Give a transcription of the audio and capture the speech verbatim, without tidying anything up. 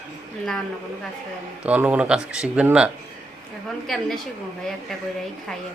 না, অন্য কোনো কাজ করি না। তো অন্য কোনো কাজ শিখবেন না? এখন কেমনে শিখবো ভাই, একটা কইরাই খাই।